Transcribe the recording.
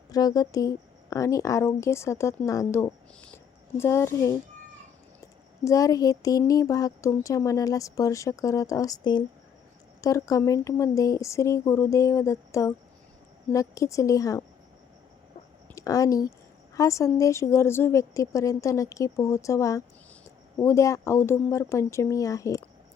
प्रगती आणि आरोग्य सतत नांदो. जर हे तिन्ही भाग तुमच्या मनाला स्पर्श करत असतील तर कमेंटमध्ये श्री गुरुदेव दत्त नक्कीच लिहा आणि हा संदेश गरजू व्यक्तीपर्यंत नक्की पोहोचवा. उद्या औदुंबर पंचमी आहे.